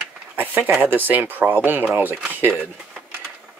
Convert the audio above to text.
I think I had the same problem when I was a kid.